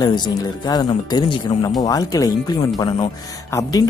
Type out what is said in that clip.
விஷயங்கள் இருக்குது, அதை நம்ம தெரிஞ்சுக்கணும், நம்ம வாழ்க்கையில் இம்ப்ளிமெண்ட் பண்ணணும் அப்படின்ற.